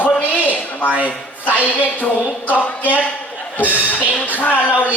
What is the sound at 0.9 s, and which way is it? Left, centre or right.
Speech, right.